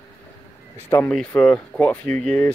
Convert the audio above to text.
It's done me for quite a few years.